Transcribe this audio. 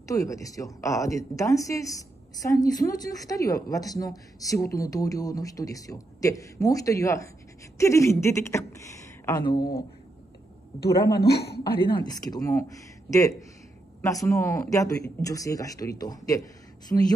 例えばですよ。で、男性3人、そのうちの2人は私の仕事の同僚の人ですよ。で、もう1人はテレビに出てきた、ドラマのあれなんですけども、で、まあ、で、あと女性が1人と。で、その